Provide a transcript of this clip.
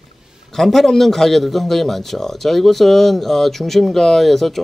간판 없는 가게들도 상당히 많죠. 자, 이곳은 중심가에서